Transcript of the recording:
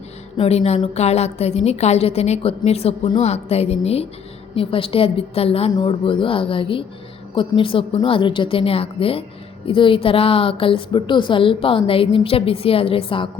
ನೋಡಿ, ನಾನು ಕಾಳು ಹಾಕ್ತಾಯಿದ್ದೀನಿ. ಕಾಳು ಜೊತೆನೇ ಕೊತ್ತಂಬರಿ ಸೊಪ್ಪು ಹಾಕ್ತಾಯಿದ್ದೀನಿ. ನೀವು ಫಸ್ಟೇ ಅದು ಬಿತ್ತಲ್ಲ ನೋಡ್ಬೋದು, ಹಾಗಾಗಿ ಕೊತ್ತಂಬರಿ ಸೊಪ್ಪು ಅದ್ರ ಜೊತೆನೇ ಹಾಕಿದೆ. ಇದು ಈ ಥರ ಕಲಿಸ್ಬಿಟ್ಟು ಸ್ವಲ್ಪ ಒಂದು 5 ನಿಮಿಷ ಬಿಸಿ ಆದರೆ ಸಾಕು.